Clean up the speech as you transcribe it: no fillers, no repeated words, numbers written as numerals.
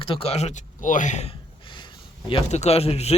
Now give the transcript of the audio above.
То кажуть, ой, як то кажуть,